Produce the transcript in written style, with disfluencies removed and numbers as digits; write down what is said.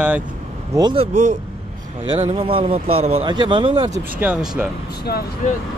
Bo'ldi, bu yana nima ma'lumotlari bor? Aka, mana ularchi pishgan g'ishtlar. Pishgan g'ishtlar.